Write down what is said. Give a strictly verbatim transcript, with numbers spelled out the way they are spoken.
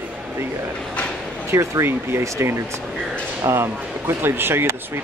The uh, Tier three E P A standards. Um, but quickly to show you the sweep.